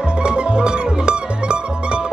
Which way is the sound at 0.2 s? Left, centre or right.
Right.